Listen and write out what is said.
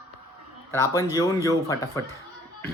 तर आपण जेवून घेऊ फटाफट.